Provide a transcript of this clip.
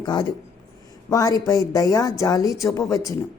కాదు. వారిపై దయా జాలి చూపవచ్చును.